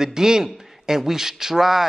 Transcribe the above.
The deen, and we strive.